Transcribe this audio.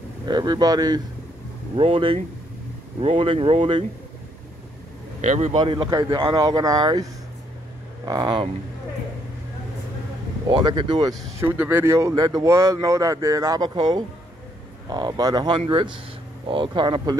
Everybody's rolling, rolling, rolling. Everybody look like they're unorganized. All they can do is shoot the video, let the world know that they're in Abaco by the hundreds, all kind of police.